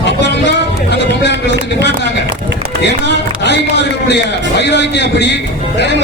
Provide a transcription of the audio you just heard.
அப்புறம் தான் அந்த பொம்பளை ஆட்கள் வந்து நிப்பாட்டினாங்க. ஏன்னா தாய்மார்களுடைய வைராக்கியம் அப்படி.